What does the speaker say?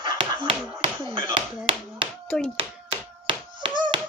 Good luck. 3.